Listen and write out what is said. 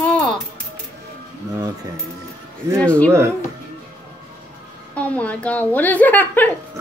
Okay. Ew, look. Oh my god, what is that?